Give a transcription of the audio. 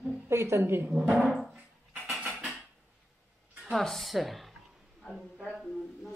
ꯑꯩꯒꯤ ꯇꯟꯗꯤ꯫ ꯑꯁ꯫